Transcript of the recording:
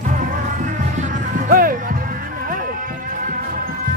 Hei, mati.